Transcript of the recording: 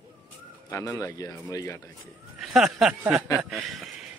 आनंद आ गया अमराई घाट आके।